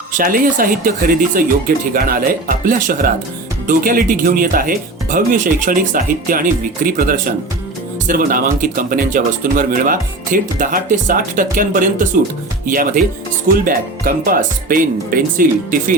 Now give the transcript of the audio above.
शालेय साहित्य खरेदीचं योग्य ठिकाण आलंय आपल्या शहरात. डोकॅलिटी घेऊन येत आहे भव्य शैक्षणिक साहित्य आणि विक्री प्रदर्शन. सर्व नामांकित कंपन्यांच्या वस्तूंवर मिळवा थेट 10 ते 60 टक्क्यांपर्यंत सूट. यामध्ये school bag, compass, pen, pencil, tiffin.